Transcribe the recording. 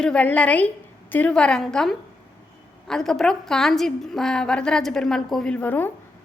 திருவெள்ளரை, திருவரங்கம், அதுக்கப்புறம் காஞ்சி வரதராஜ பெருமாள் கோவில் வரும்.